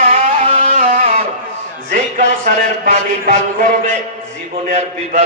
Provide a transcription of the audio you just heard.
যেই কাউসারের পানি পান করবে জীবনে আর পিপাসা।